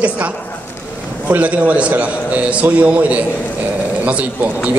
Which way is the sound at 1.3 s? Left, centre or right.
Right.